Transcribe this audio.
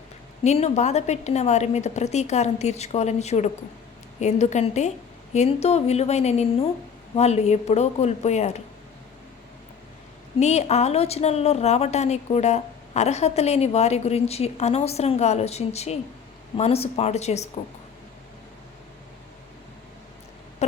నిన్ను బాధ పెట్టిన వారి మీద ప్రతీకారం తీర్చుకోవాలని చూడకు. ఎందుకంటే ఎంతో విలువైన నిన్ను వాళ్ళు ఎప్పుడో కోల్పోయారు. నీ ఆలోచనల్లో రావటానికి కూడా అర్హత లేని వారి గురించి అనవసరంగా ఆలోచించి మనసు పాడు చేసుకోకు.